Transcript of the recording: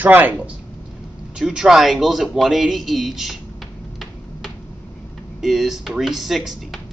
Triangles. Two triangles at 180 each is 360.